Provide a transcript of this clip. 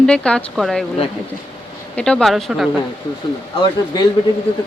কাজ করা এগুলো। দেখেন। এই যে, এটাও 1200 টাকা। হ্যাঁ, খুব সুন্দর। আবার একটা বেলভেটের ভিতরে।